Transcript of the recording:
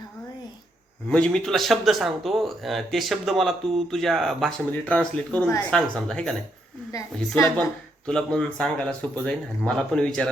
होय. म्हणजे मी तुला शब्द सांगतो, ते शब्द मला तू तुझ्या भाषेमध्ये ट्रान्सलेट करून सांग समजा, आहे का नाही? Done. म्हणजे तुला पण सांगायला सोपं जाईल आणि मला पण विचारायला.